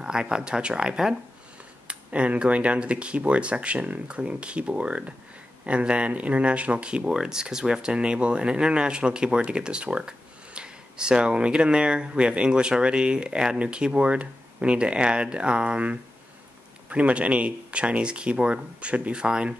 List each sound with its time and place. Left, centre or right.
0.0 s speech: centre
1.9 s speech: right